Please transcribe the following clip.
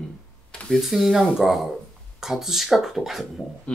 別になんか、葛飾区とかでも、